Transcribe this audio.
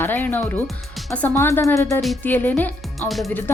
ನಾರಾಯಣ ಅವರು ಅಸಮಾಧಾನದ ರೀತಿಯಲ್ಲೇ ಅವರ ವಿರುದ್ಧ.